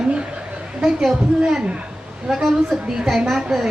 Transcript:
ได้เจอเพื่อน แล้วก็รู้สึกดีใจมากเลย